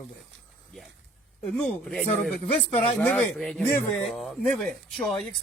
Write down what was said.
робити. Як? Ну, це Прийняли робити. Ви спираєте, не ви, прийняли не ви, закон. не ви. Що, як